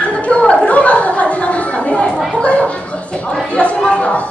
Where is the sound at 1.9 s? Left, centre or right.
Left.